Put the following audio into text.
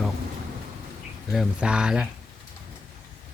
เริ่มซาแล้ว